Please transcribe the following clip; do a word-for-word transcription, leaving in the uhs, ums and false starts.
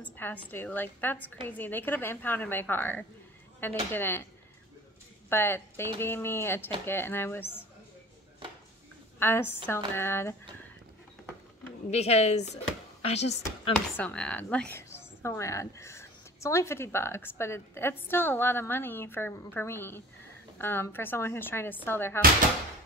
Past due. Like, that's crazy. They could have impounded my car and they didn't. But they gave me a ticket and I was I was so mad because I just, I'm so mad. Like, so mad. It's only fifty bucks, but it, it's still a lot of money for, for me, um, for someone who's trying to sell their house.